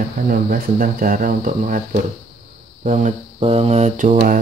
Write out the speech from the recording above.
Akan membahas tentang cara untuk mengatur.